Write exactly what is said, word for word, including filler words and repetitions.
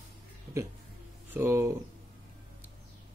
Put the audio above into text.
Okay, so.